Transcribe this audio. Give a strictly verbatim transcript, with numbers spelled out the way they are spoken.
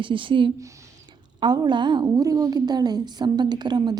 ಉದ್ದೇಶಿಸಿ, ಅವಳಾ ಊರಿಗೆ ಹೋಗಿದ್ದಾಳೆ, ಸಂಬಂಧಿಕರ ಮದುವೆ.